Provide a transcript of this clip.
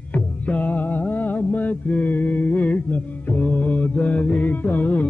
Shyama Krishna సోదరికం.